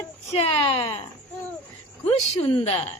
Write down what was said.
আচ্ছা, খুব সুন্দর।